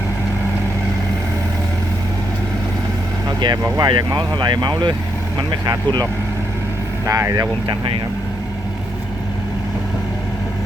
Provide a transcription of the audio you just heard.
เถ้าแก่บอกว่าอยากเมาเท่าไหร่เมาเลย มันไม่ขาดทุนหรอก ได้เดี๋ยวผมจัดให้ครับ